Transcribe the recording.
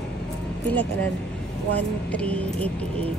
Pila tanan? 1388.